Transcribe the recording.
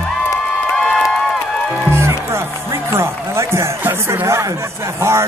Shikra, Freakra. I like that. That's what happens. That's that hard.